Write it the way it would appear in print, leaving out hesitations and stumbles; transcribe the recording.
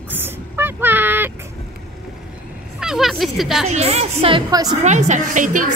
Quack quack. Quack quack, Mr. Duck. So yeah, so quite surprised actually. Deep